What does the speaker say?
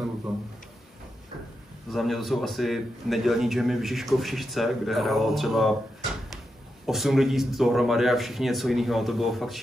Nebo to? Za mě to jsou asi nedělní jamy v Žižkov Šišce, kde hrálo třeba 8 lidí dohromady a všichni něco jiného a to bylo fakt.